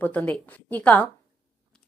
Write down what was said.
పోతుంది. ఇక.